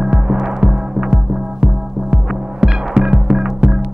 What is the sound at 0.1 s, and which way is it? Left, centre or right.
Music, centre.